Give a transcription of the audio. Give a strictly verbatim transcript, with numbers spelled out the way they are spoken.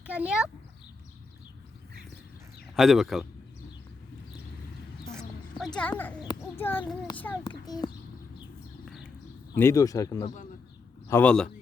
Geliyor. Hadi bakalım. O Canan, Canan'ın şarkı değil. Neydi o şarkının adı? Havalı.